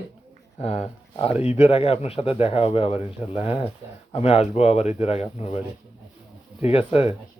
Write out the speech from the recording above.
হ্যাঁ, আর ঈদের আগে আপনার সাথে দেখা হবে আবার ইনশাল্লাহ। হ্যাঁ, আমি আসবো আবার ঈদের আগে আপনার বাড়ি, ঠিক আছে?